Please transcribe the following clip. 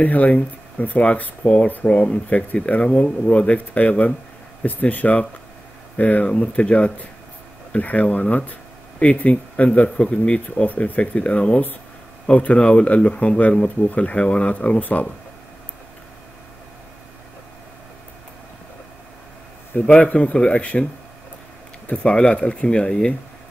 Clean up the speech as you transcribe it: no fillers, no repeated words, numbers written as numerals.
Inhaling anthrax spore from infected animal product، أيضا استنشاق منتجات الحيوانات. Eating undercooked meat of infected animals، أو تناول اللحوم غير المطبوخة للحيوانات المصابة. ال biochemical reaction، التفاعلات الكيميائية.